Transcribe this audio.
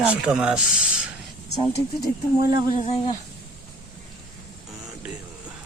ছোট মাছ। চাল টিকতে টিকতে ময়লা পড়ে জায়গা।